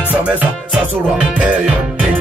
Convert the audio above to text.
Somesa sasulwa eyo.